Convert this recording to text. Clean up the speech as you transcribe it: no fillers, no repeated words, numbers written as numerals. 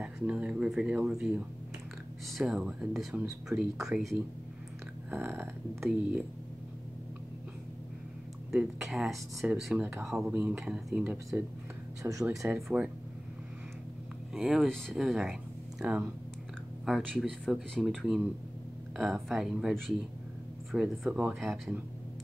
Back with another Riverdale review. So, this one was pretty crazy. The cast said it was gonna be like a Halloween kind of themed episode, so I was really excited for it. It was alright. Archie was focusing between fighting Reggie for the football captain.